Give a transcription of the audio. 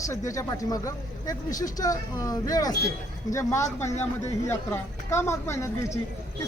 श्रद्धेच्या पाठीमागं एक विशिष्ट वेळ असते. म्हणजे माघ महिन्यामध्ये ही यात्रा का माघ महिन्यात घ्यायची की?